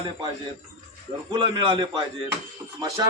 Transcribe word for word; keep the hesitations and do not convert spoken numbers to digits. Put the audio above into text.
पाहिजेत, घरकुलं मिळाले पाहिजेत, स्मशान.